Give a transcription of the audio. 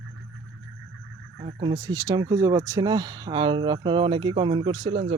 কোনো সিস্টেম খুঁজে পাচ্ছি না। আর আপনারা অনেকেই কমেন্ট করছিলেন যে।